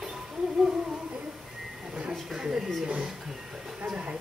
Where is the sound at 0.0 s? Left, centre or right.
Centre.